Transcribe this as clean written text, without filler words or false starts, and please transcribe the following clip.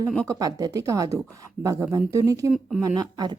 ఒక పద్ధతి కాదు. భగవంతునికి మన.